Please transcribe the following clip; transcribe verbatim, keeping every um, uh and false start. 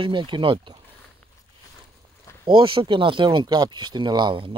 Κοινότητα. Όσο και να θέλουν κάποιοι στην Ελλάδα.